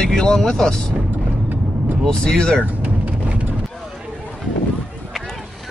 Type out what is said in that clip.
Take you along with us. We'll see you there.